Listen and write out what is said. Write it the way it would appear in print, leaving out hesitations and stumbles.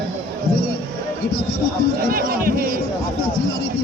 যে এটা দেবপুর এবং জেলার।